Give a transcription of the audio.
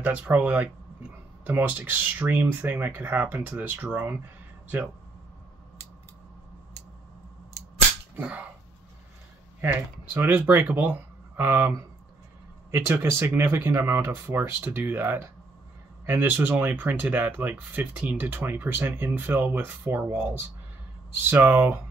That's probably like the most extreme thing that could happen to this drone. So, okay, so it is breakable. It took a significant amount of force to do that. And this was only printed at like 15 to 20% infill with 4 walls. So